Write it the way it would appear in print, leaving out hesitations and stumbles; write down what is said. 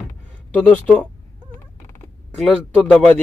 तो दोस्तों क्लच तो दबा दिया।